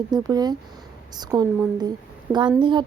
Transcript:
মেদিনীপুরের ইস্কন মন্দির। গান্ধীঘাট।